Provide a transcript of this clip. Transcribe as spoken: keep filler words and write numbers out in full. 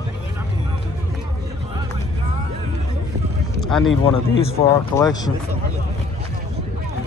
I need one of these for our collection.